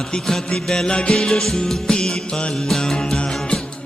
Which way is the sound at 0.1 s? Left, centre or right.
Centre.